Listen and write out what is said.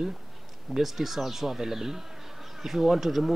Guest is also available. If you want to remove